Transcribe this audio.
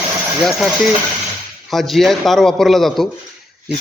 यासाठी हा GI तार वापरला जातो.